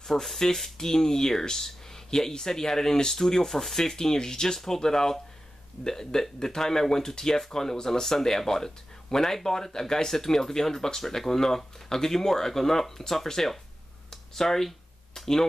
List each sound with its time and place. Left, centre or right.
0.0 s speech: centre